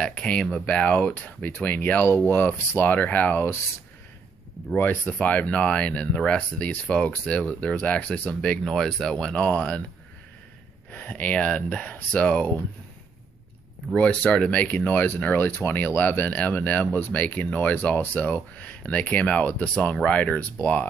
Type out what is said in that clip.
That came about between Yelawolf, Slaughterhouse, Royce da 5'9", and the rest of these folks. There was actually some big noise that went on. And so Royce started making noise in early 2011. Eminem was making noise also, and they came out with the song Writer's Block.